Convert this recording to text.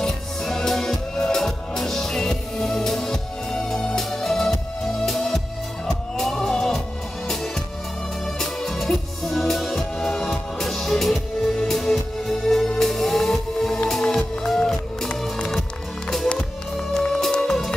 Kissing the machine. Oh, kissing the machine.